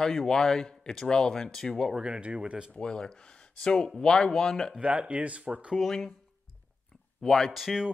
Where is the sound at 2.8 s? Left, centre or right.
Centre.